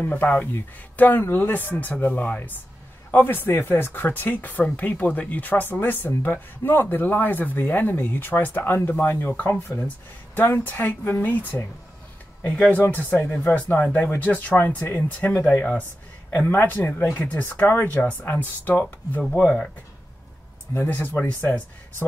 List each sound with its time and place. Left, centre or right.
0.0 s speech: left
12.7 s speech: left
19.3 s speech: centre
20.7 s speech: left